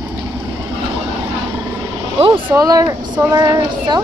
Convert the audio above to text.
Oh, solar cell?